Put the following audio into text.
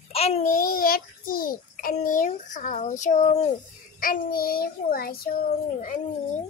อันนี้เย็บจิก อันนี้เขาชง อันนี้หัวชง อันนี้